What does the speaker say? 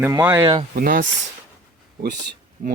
Немає в нас ось.